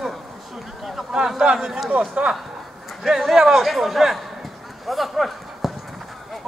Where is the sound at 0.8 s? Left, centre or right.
Centre.